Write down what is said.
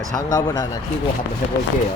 장갑을 하나 끼고 한번 해볼게요.